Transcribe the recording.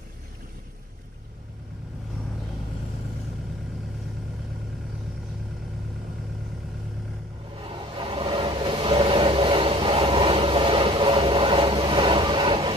(no speech)